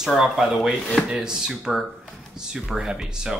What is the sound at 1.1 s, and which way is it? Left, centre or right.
Speech, centre.